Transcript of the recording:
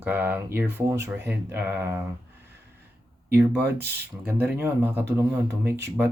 Kang earphones or earbuds, maganda rin yun, makakatulong yun to make but.